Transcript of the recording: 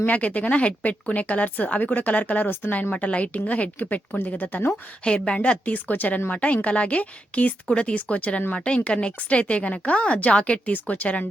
రమ్యకైతే కనుక హెడ్ పెట్టుకునే కలర్స్ అవి కూడా కలర్ కలర్ వస్తున్నాయి అనమాట. లైటింగ్ హెడ్ కి పెట్టుకుంది కదా తను హెయిర్ బ్యాండ్, అది తీసుకొచ్చారనమాట. ఇంకా అలాగే కీస్ కూడా తీసుకొచ్చారనమాట. ఇంకా నెక్స్ట్ అయితే గనక జాకెట్ తీసుకొచ్చారండి.